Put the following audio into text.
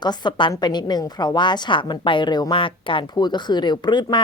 ก็ stun ไปนิดนึง เพราะว่าฉากมันไปเร็วมาก การพูดก็คือเร็วปรืดมาก